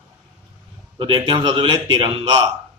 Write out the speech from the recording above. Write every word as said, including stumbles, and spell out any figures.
तो देखते हैं हम सबसे पहले तिरंगा।